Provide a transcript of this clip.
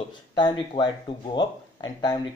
Time required to go up and time